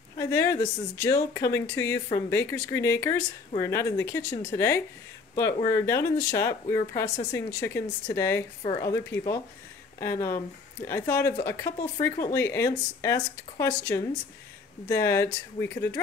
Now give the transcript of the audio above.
Hi there, this is Jill coming to you from Baker's Green Acres. We're not in the kitchen today, but we're down in the shop. We were processing chickens today for other people, and I thought of a couple frequently asked questions that we could address.